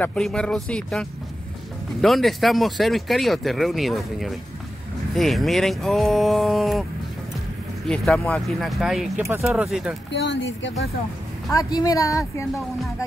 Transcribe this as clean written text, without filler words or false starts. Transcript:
La prima Rosita. ¿Dónde estamos Cero Iscariote reunidos, señores? Sí, miren, oh. Y estamos aquí en la calle. ¿Qué pasó, Rosita? ¿Qué onda? ¿Qué pasó? Aquí, mira, haciendo una